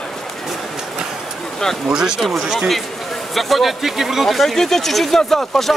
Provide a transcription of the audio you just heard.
Так, Мужички, мужички. Заходять тільки внутрішні. Отойдите чуть-чуть назад, пожалуйста.